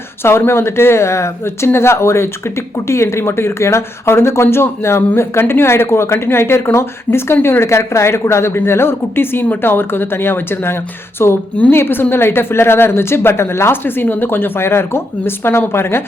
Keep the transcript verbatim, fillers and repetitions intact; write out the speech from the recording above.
So அவருமே வந்துட்டு சின்னதாக ஒரு குட்டி குட்டி என்ட்ரி மட்டும் இருக்குது. ஏன்னா அவர் வந்து கொஞ்சம் கண்டினியூ ஆகிட கண்டினியூ ஆகிட்டே இருக்கணும், டிஸ்கண்டினியூட கேரக்டர் ஆகிடக்கூடாது அப்படின்றதால ஒரு குட்டி சீன் மட்டும் அவருக்கு வந்து தனியாக வச்சிருந்தாங்க. ஸோ இன்னும் எபிசோட் வந்து லைட்டாக ஃபில்லராக தான் இருந்துச்சு. பட் அந்த லாஸ்ட் சீன் வந்து கொஞ்சம் ஃபயராக இருக்கும், மிஸ் பண்ணாமல் பாருங்கள்.